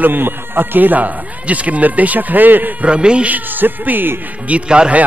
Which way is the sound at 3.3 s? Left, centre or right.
Right.